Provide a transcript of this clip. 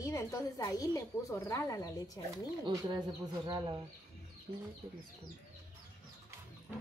Entonces ahí le puso rala la leche al niño. Otra vez se puso rala, va. Mira qué.